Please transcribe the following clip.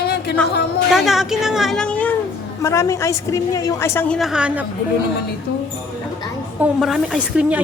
Yan, kinuha mo eh. Dada, akin na nga lang yan. Maraming ice cream niya. Yung ice ang hinahanap ko. Gulo naman ito. Oh, maraming ice cream niya.